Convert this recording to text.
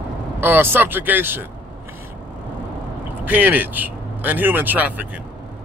Subjugation, peonage, and human trafficking.